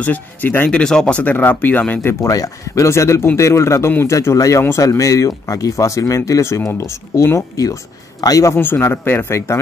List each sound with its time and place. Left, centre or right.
0.0 s speech: left
0.7 s speech: centre
2.2 s a man's voice: left
8.5 s speech: left